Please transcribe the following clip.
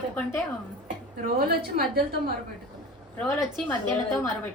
అంటే రోల్ వచ్చి మధ్యలతో మొరపెట్టుకో. రోల్ వచ్చి మధ్యలతో.